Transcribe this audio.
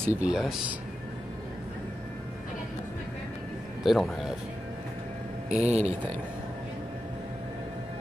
CVS, they don't have anything.